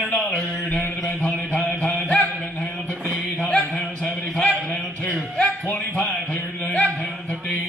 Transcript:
Dollar down to the 25, 5, 5, down $50, down 75, down 2, 25 here down 50.